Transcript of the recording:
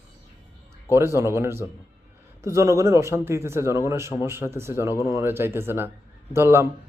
করে জনগণের জন্য। তো জনগণের অশান্তি হইতেছে, জনগণের সমস্যা হইতেছে, জনগণ ওনারা চাইতেছে না। ধরলাম।